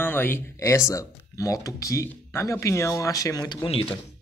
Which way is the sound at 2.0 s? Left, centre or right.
Left.